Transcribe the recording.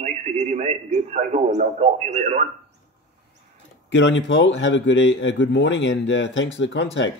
Nice to hear you, mate. Good signal, and I'll talk to you later on. Good on you, Paul. Have a good morning, and thanks for the contact.